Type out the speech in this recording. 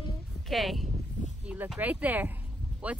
Okay, you look right there. What's